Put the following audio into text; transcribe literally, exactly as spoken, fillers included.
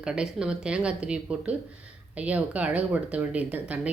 கடைசி நம்ம தேங்காய் திருவி போட்டு ஐயாவுக்கு அழகுபடுத்த வேண்டியது தான். தன்னை.